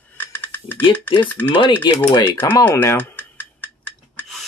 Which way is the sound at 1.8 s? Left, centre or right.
Left.